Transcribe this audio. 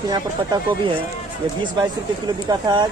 यहाँ पर पत्ता गोभी है, ये 20-22 रुपये किलो बिका था।